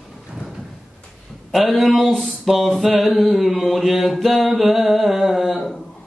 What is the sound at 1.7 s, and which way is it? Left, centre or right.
Mantra, centre.